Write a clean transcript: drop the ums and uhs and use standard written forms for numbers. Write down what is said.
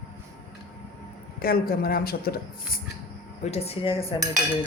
কালকে আমার আমসত্ত্বটা ওইটা ছিঁড়ে গেছে, আমি ওইটা।